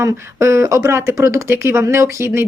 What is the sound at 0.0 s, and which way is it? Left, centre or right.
Speech, right.